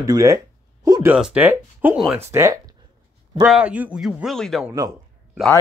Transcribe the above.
Do that? Who does that? Who wants that? Bruh, you really don't know. All right?